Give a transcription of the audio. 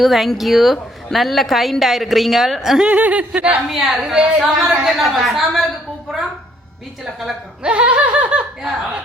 Thank you. நல்ல கைண்டா இருக்கிறீங்க. கம்மியா இருக்கு. சம்மருக்கு கூப்பிடுறோம், பீச்சில் கலக்கிறோம்.